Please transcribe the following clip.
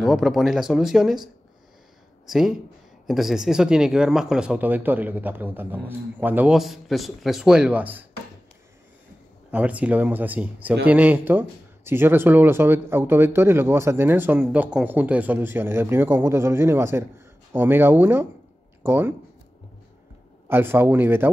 Vos propones las soluciones, ¿sí? Entonces, eso tiene que ver más con los autovectores, lo que estás preguntando vos. Cuando vos resuelvas, a ver si lo vemos así, se obtiene esto. Si yo resuelvo los autovectores, lo que vas a tener son dos conjuntos de soluciones. El primer conjunto de soluciones va a ser omega 1 con alfa 1 y beta